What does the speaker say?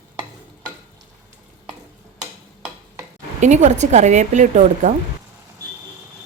ഇനി കുറച്ച് കറിവേപ്പില ഇട്ട് കൊടുക്കാം.